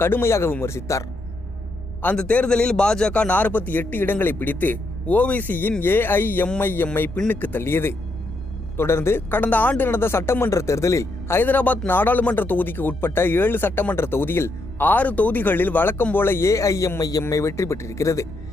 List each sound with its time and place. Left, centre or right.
0.0 s speech: left
2.1 s speech: centre; by 11.3 s left
11.3 s a man's voice: left
17.2 s a man's voice: left